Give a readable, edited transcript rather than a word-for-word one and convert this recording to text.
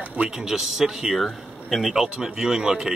We can just sit here in the ultimate viewing location.